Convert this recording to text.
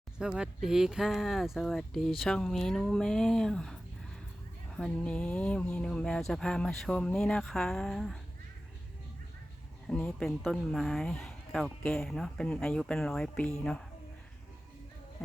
สวัสดีค่ะ สวัสดีช่องเมนูแมว วันนี้เมนูแมวจะพามาชมนี่นะคะ อันนี้เป็นต้นไม้เก่าแก่เนาะ เป็นอายุเป็น100 ปีเนาะ